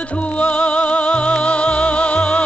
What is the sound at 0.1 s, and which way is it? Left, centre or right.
Music, left.